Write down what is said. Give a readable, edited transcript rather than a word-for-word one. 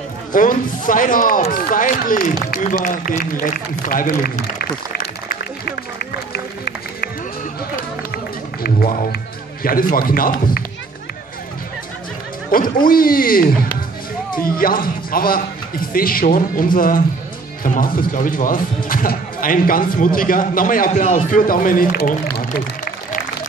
Und Side-Hop, seitlich über den letzten Freiwilligen. Wow. Ja, das war knapp. Und ui! Ja, aber ich sehe schon, der Markus, glaube ich, war es. Ein ganz mutiger. Nochmal Applaus für Dominik und Markus.